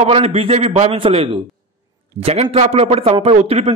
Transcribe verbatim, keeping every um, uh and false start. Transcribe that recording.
అవ్వాలని బీజేపీ భావించలేదు. జగన్ ట్రాప్లో పడి తమపై ఒత్తిడి.